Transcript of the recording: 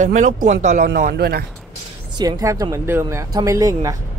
ไม่รบกวนตอนเรานอนด้วยนะ เสียงแทบจะเหมือนเดิมเลยถ้าไม่เร่งนะ